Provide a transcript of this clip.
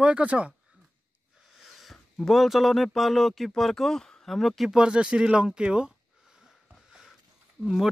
भएको छ। बल चलाउने पालो किपरको। हाम्रो किपर चाहिँ श्रीलङ्के हो।